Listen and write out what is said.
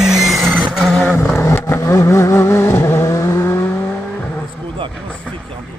Skoda, comment ça se fait qu'il rentre?